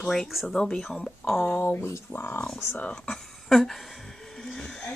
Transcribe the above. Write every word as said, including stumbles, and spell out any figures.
Break, so they'll be home all week long. So.